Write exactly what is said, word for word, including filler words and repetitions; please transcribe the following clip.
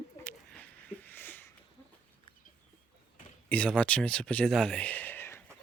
I zobaczymy, co będzie dalej.